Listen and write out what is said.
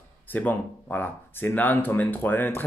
C'est bon, voilà. C'est Nantes, on mène 3-1.